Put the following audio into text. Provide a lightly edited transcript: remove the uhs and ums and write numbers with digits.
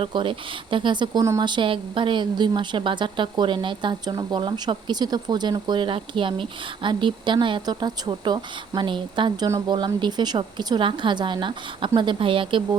করে দেখা যাচ্ছে কোনো মাসে একবারে 2 মাসের বাজারটা করে নেয়। তার জন্য বললাম সব কিছু তো ফ্রোজেন করে রাখি আমি। আর ডিপটা না এতটা ছোট, মানে তার জন্য বললাম ডিপে সব কিছু রাখা যায় না। আপনাদের ভাইয়াকে।